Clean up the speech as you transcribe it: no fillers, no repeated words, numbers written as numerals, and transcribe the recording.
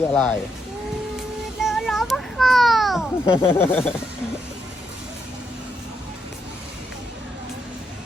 อะไร โลโลบโค